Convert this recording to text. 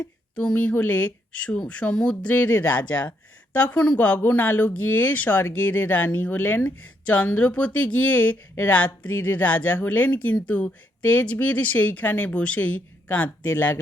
তুমি হলে সমুদ্রের রাজা। তখন গগন আলো গিয়ে স্বর্গের রানী হলেন, চন্দ্রপতি গিয়ে রাত্রির রাজা হলেন, কিন্তু তেজবীর সেইখানে বসেই কাঁদতে লাগলেন।